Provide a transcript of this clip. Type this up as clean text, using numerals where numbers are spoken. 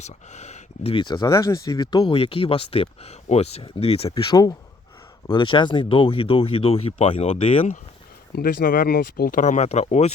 Дивіться, в залежності від того, який у вас тип. Ось, дивіться, пішов величезний довгий, довгий, довгий пагін. Один, ну, десь, напевно, з 1,5 метра. Ось.